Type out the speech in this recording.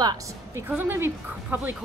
But because I'm going to be probably